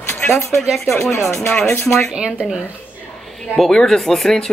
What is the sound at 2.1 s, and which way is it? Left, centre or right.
Speech, right.